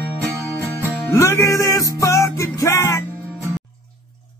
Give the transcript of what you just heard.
Look at this fucking cat!